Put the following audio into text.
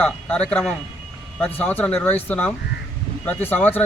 కార్యక్రమం ప్రతి సంవత్సరం నిర్వహిస్తున్నాం. ప్రతి సంవత్సరం.